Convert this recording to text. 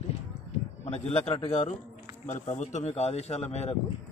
మన జిల్లా కలెక్టర్ గారు మరి ప్రభుత్వం యొక్క ఆదేశాల మేరకు.